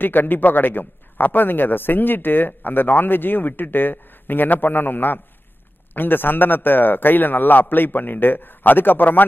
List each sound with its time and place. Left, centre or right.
0.0 s a man's voice: left